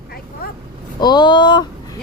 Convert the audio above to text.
ขายกบ โอ้